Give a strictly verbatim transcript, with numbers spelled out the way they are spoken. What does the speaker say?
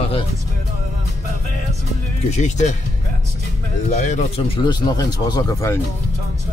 Geschichte. Leider zum Schluss noch ins Wasser gefallen.